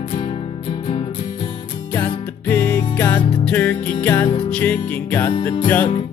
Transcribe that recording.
Got the pig, got the turkey, got the chicken, got the duck.